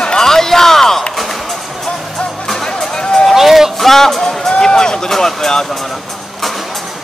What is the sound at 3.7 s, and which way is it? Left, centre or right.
Speech, centre.